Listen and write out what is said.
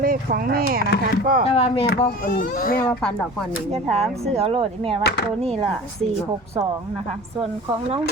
เลขของแม่นะคะ ก็ แต่ว่าแม่บ่แม่ว่าฝันดอกก่อนนี่ จะถามซื้อเอาโลดแม่ว่าตัวนี้ล่ะ462นะคะ ส่วนของน้อง